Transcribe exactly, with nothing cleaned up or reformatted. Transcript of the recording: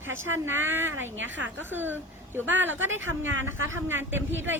Passion นะอะไรอย่างเงี้ยค่ะ ก็คืออยู่บ้านเราก็ได้ทำงานนะคะทำงานเต็มที่ด้วย